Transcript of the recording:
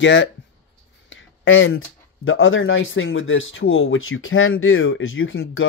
And the other nice thing with this tool, which you can do, is you can go